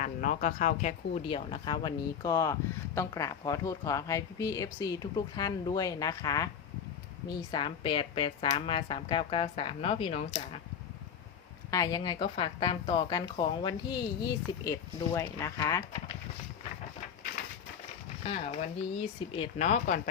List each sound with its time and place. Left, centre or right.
0.0 s speech: left
11.7 s speech: centre
18.3 s speech: left